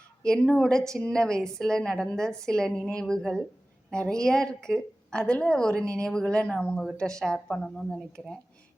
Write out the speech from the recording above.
என்னோட சின்ன வயசில் நடந்த சில நினைவுகள் நிறையா இருக்குது. அதில் ஒரு நினைவுகளை நான் உங்கள்கிட்ட ஷேர் பண்ணணும்னு நினைக்கிறேன்.